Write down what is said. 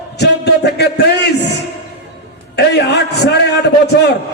14 থেকে 23, এই 8 8.5 বছর।